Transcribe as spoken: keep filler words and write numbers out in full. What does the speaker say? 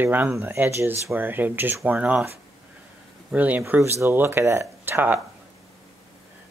Around the edges where it had just worn off. Really improves the look of that top.